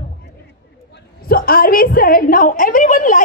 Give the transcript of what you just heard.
So RV said, now everyone.